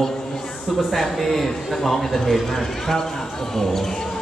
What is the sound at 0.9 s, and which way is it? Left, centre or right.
A man's voice, centre.